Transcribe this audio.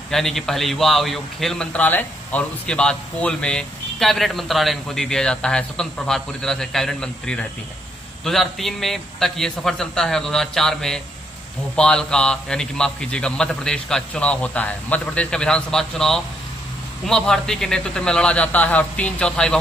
यानी कि पहले युवा एवं खेल मंत्रालय और उसके बाद कोल में कैबिनेट मंत्रालय इनको दे दिया जाता है। स्वतंत्र प्रभार पूरी तरह से कैबिनेट मंत्री रहती हैं। 2003 में तक ये सफर चलता है और 2004 में भोपाल का, यानी कि माफ कीजिएगा, मध्य प्रदेश का चुनाव होता है। मध्य प्रदेश का विधानसभा चुनाव उमा भारती के नेतृत्व में लड़ा जाता है और 3/4।